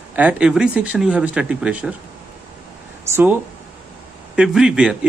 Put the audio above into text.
At every section you have a static pressure. So everywhere,